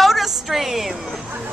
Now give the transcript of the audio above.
SodaStream.